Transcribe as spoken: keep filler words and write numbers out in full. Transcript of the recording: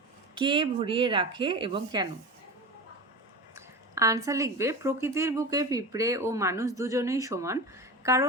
কে ভরিয়ে রাখে এবং কেন? আনসার লিখবে, প্রকৃতির বুকে পিঁপড়ে ও মানুষ দুজনেই সমান, কারণ।